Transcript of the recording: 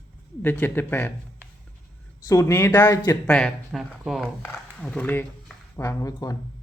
ได้7ได้8สูตรนี้ได้7 8นะครับก็เอาตัวเลขวางไว้ก่อน